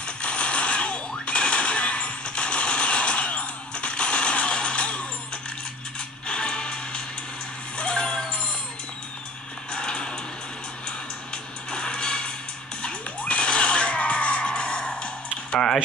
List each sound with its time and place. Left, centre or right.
0.0 s a sound: left
6.2 s music: left
7.7 s vehicle: left
9.7 s music: left
11.7 s music: left
15.5 s a sound: centre